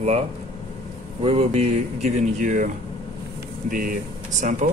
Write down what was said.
Lab. We will be giving you the sample.